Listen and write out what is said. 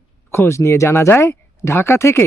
খোঁজ নিয়ে জানা যায়, ঢাকা থেকে।